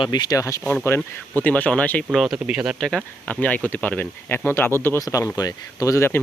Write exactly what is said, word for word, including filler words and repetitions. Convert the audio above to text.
বিশটা হাঁস পালন করেন, প্রতি মাসে অনায়াসেই পনেরো থেকে বিশ হাজার টাকা আপনি আয় করতে পারবেন, একমাত্র আবদ্ধ অবস্থা পালন করে। তবে যদি আপনি